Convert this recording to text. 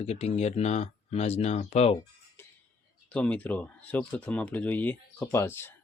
Marketing યાર્ડના અનાજના ભાવ. તો મિત્રો, સૌપ્રથમ આપણે જોઈએ કપાસ.